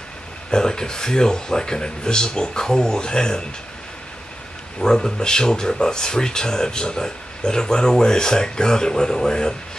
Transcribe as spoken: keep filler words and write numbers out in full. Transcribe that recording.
And I could feel like an invisible cold hand rubbing my shoulder about three times, and I then it went away. Thank God it went away. And